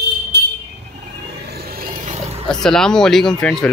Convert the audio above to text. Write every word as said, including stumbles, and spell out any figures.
अस्सलामुअलैकुम फ्रेंड्स।